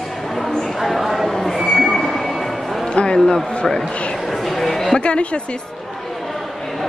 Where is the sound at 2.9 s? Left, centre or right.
Left.